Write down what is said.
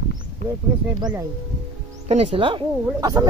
Wala pa sa balay. Kani sila? Oo, wala. Asa?